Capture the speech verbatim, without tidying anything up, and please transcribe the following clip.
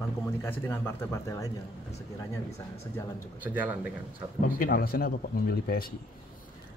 Komunikasi dengan partai-partai lain yang sekiranya bisa sejalan juga. Sejalan dengan satu. Mungkin alasannya apa, Pak, memilih P S I?